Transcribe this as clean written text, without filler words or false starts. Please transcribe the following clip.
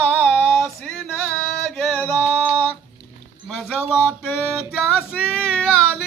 Scene गेला, मज वाटे त्यासी आली.